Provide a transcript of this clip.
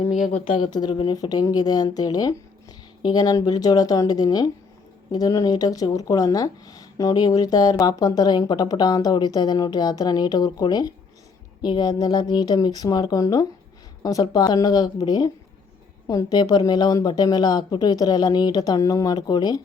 ನಿಮಗೆ ಗೊತ್ತಾಗುತ್ತೆ ಇದ್ರ ಬೆನಿಫಿಟ್ ಹೆಂಗಿದೆ ಅಂತೇಳಿ. ಈಗ ನಾನು ಬಿಳಿ ಜೋಳ ತೊಗೊಂಡಿದ್ದೀನಿ. ಇದನ್ನು ನೀಟಾಗಿ ಹುರ್ಕೊಳ್ಳೋಣ. ನೋಡಿ, ಉರಿತಾ ಪಾಪ್ಕಾರ್ನ್ ಥರ ಹೆಂಗೆ ಪಟ ಪಟ ಅಂತ ಹೊಡಿತಾ ಇದೆ ನೋಡಿರಿ. ಆ ಥರ ನೀಟಾಗಿ ಹುರ್ಕೊಳ್ಳಿ. ಈಗ ಅದನ್ನೆಲ್ಲ ನೀಟಾಗಿ ಮಿಕ್ಸ್ ಮಾಡಿಕೊಂಡು ಒಂದು ಸ್ವಲ್ಪ ತಣ್ಣಗೆ ಹಾಕ್ಬಿಡಿ. ಒಂದು ಪೇಪರ್ ಮೇಲೆ, ಒಂದು ಬಟ್ಟೆ ಮೇಲೆ ಹಾಕ್ಬಿಟ್ಟು ಈ ಥರ ಎಲ್ಲ ನೀಟಾಗಿ ತಣ್ಣಗೆ ಮಾಡ್ಕೊಳ್ಳಿ.